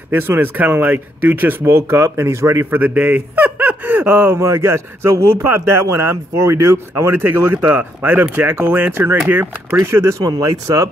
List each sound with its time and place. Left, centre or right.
0.3 s a man's voice: right
4.1 s a man's voice: right
7.5 s a man's voice: right
10.4 s speech: right